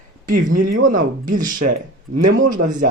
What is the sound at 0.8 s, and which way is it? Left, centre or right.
Speech, right.